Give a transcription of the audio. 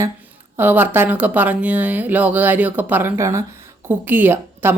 വർത്താനമൊക്കെ പറഞ്ഞ് ലോകകാര്യമൊക്കെ പറഞ്ഞിട്ടാണ് കുക്ക് ചെയ്യുക.